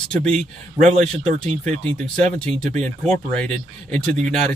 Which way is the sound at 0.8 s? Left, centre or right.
Right.